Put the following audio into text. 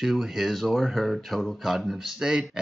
to his or her total cognitive state.